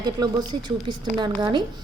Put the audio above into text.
ప్యాకెట్లో పోసి చూపిస్తున్నాను కానీ.